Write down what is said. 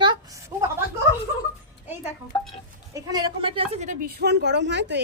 ও বাবা গো, এই দেখো এখানে এরকম একটা আছে যেটা ভীষণ গরম হয়, তো।